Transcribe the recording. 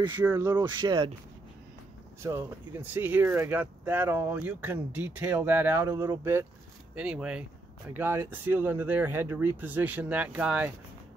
Here's your little shed. So you can see here I got that all. You can detail that out a little bit. Anyway, I got it sealed under there, had to reposition that guy.